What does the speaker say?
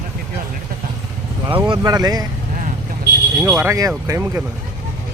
ಒಳಗೆ ಹೋದ್ ಬೇಡಲೇ, ಹಿಂಗೆ ಹೊರಗೆ ಕೈ ಮುಗಿಯೋದು.